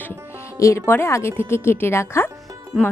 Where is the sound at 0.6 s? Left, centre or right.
Left.